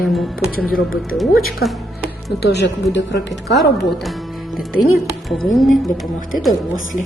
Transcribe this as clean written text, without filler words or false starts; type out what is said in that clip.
Потім зробити очка, ну то вже буде кропітка робота. Дитині повинні допомогти дорослі.